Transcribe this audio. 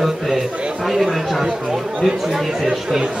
Beide Mannschaften nützen diese Spiel.